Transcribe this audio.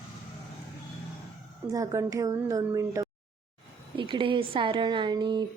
झाकण ठेवून 2 मिनटं. इकडे हे सारण आणि.